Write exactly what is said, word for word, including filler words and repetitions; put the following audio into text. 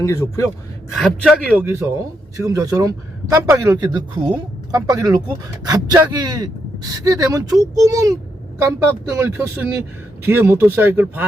게 좋고요. 갑자기 여기서 지금 저처럼 깜빡이를 이렇게 넣고 깜빡이를 넣고 갑자기 서게 되면 조금은 깜빡등을 켰으니 뒤에 모터사이클.